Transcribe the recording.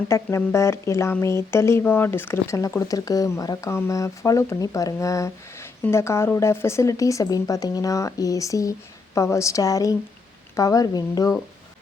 Contact number எல்லாமே தெளிவாக டிஸ்கிரிப்ஷனில் கொடுத்துருக்கு. மறக்காமல் ஃபாலோ பண்ணி பாருங்கள். இந்த காரோட ஃபெசிலிட்டிஸ் அப்படின்னு பார்த்தீங்கன்னா AC, power steering, power window.